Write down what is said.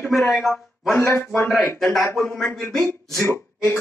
में रहेगा, one left one right, then dipole moment will be zero. एक।